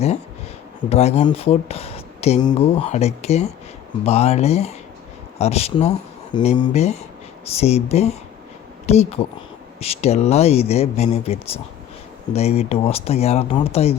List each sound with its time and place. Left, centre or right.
0.9 s speech: left